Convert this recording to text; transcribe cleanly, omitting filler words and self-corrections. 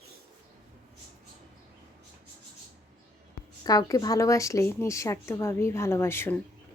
কাউকে ভালোবাসলে নিঃস্বার্থভাবেই ভালোবাসুন।